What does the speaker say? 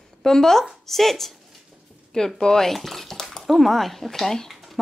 Bumble, sit. Good boy. Oh my, okay.